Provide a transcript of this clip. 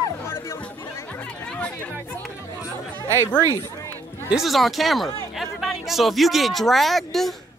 Hey, Bree, this is on camera. Everybody. So if you get dragged,